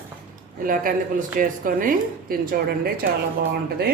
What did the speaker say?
ఇలా కంది పులుసు చేసుకొని తిని చూడండి, చాలా బాగుంటుంది.